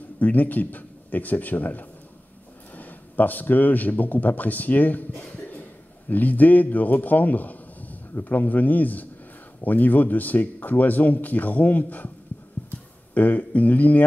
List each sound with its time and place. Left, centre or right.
0.2 s a man's voice: left
5.1 s speech: left
12.6 s music: left
13.1 s speech: left